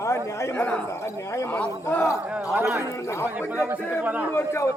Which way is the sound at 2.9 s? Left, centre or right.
Left.